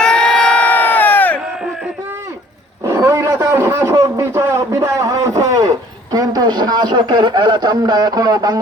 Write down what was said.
স্বৈরাচার শাসক বিদায় হয়েছে, কিন্তু শাসকের এলাচামড়া এখনো।